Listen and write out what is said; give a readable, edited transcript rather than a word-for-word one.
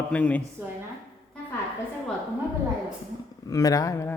หนึ่งนี่ สวยนะ ถ้าขาดไปสักหลอดคงไม่เป็นไรหรอก ไม่ได้ไม่ได้